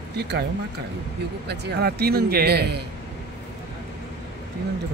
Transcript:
뛸까요 말까요? 요거까지요. 하나 뛰는 게 네. 뛰는 게.